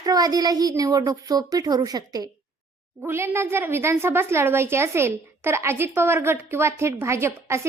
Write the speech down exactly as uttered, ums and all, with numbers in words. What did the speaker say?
राष्ट्रवादीला ही निवडणूक सोपी ठरू शकते. घुलेंना जर विधानसभाच लढवायची असेल तर अजित पवार गट किंवा थेट भाजप असे.